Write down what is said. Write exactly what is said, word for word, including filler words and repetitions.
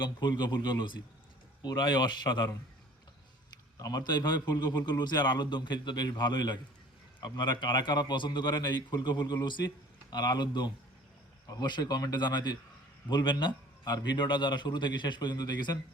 ফুলকো ফুলকো লুচি, পুরাই অসাধারণ। আমার তো এইভাবে ফুলকো ফুলকো লুচি আর আলুর দম খেতে তো বেশ ভালোই লাগে। আপনারা কারা কারা পছন্দ করেন এই ফুলকো ফুলকো লুচি আর আলুর দম, অবশ্যই কমেন্টে জানাতে ভুলবেন না। আর ভিডিওটা যারা শুরু থেকে শেষ পর্যন্ত দেখেছেন।